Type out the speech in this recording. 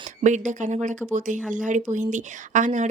బిడ్డ కనబడకపోతే అల్లాడిపోయింది. ఆనాడు.